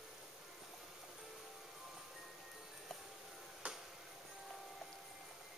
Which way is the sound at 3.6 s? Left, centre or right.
Centre.